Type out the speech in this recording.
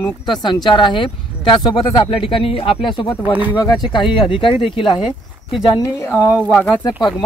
मुक्त संचार आहे. त्यासोबतच आपल्या ठिकाणी आपल्यासोबत वन विभागाचे काही अधिकारी देखील आहे की ज्यांनी वाघाचं पगमार्क.